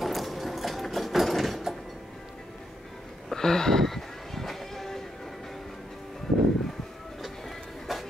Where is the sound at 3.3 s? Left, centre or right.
Centre.